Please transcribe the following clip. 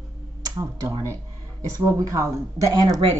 Oh, darn it. It's what we call the anaretic.